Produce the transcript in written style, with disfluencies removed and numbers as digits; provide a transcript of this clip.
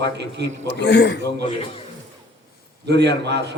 পাখি, কীট পতঙ্গ, জঙ্গলে দরিয়ার মাছ।